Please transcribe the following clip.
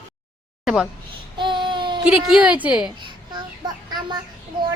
বল, কিরে কি হয়েছে? আমার।